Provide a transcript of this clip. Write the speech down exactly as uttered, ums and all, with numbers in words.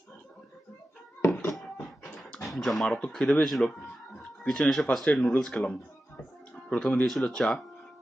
যা মারাত্মক খিদে পেয়েছিল, কিচেনে এসে ফার্স্টে নুডলস খেলাম। প্রথমে দিয়েছিল চা।